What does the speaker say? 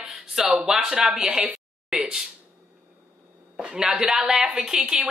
So why should I be a hateful bitch? Now, did I laugh at Keke?